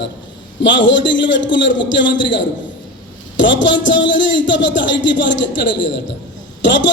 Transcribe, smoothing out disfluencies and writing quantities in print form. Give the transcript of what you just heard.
మా హోర్డింగ్లు పెట్టుకున్నారు ముఖ్యమంత్రి గారు. ప్రపంచంలోనే ఇంత పెద్ద IT park ఎక్కడ లేదట.